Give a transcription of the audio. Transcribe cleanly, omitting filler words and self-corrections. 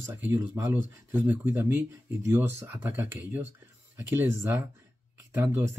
Aquellos los malos, Dios me cuida a mí y Dios ataca a aquellos. Aquí les da, quitando este